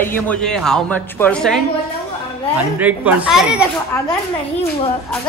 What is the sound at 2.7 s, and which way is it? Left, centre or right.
Speech, centre.